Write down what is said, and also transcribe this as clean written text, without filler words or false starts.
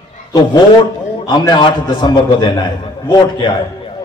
तो वोट हमने 8 दिसंबर को देना है। वोट क्या है?